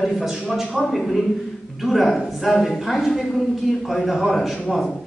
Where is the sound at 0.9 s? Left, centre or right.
Centre.